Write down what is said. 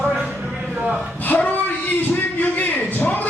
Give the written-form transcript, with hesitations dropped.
8월 26일 정답.